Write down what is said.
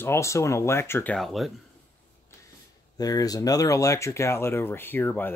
Also an electric outlet. There is another electric outlet over here by